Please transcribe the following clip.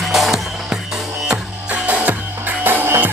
(no speech)